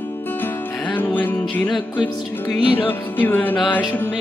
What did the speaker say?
And when Gina quips to Guido, you and I should make.